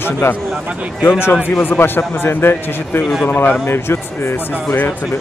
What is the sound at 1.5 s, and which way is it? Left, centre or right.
A man's voice, left.